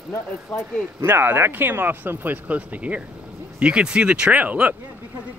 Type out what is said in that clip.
No, it's like it. No, that came off someplace close to here. You could see the trail, look. Yeah, because it